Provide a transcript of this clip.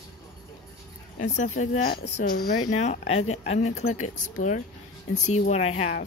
And stuff like that. So right now, I'm gonna click explore and see what I have.